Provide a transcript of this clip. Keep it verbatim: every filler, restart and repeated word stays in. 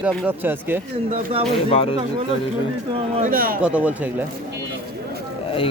দাম যাচ্ছে আজকে? বারোশো তেরোশো। কত বলছে এগুলা?